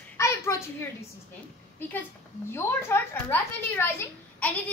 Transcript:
I have brought you here, Lucy's name, because your charts are rapidly rising, and it